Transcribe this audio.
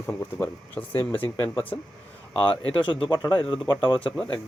Confirm করতে পারেন। সাথে same matching pant পাচ্ছেন। আর এটা হচ্ছে দুপাট্টাটা, এটা দুপাট্টা হচ্ছে আপনার।